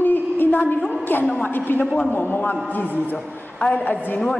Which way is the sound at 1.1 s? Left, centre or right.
Left.